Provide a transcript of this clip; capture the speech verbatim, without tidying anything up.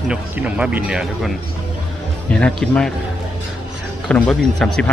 นกกินขนมบ้าบินเนี่ยทุกคน เนี่ยน่ากินมาก ขนมบ้าบิน สามสิบห้า